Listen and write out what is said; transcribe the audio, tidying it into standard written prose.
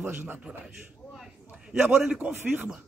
Naturais. E agora ele confirma.